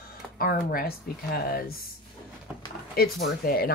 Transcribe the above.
armrest because it's worth it. And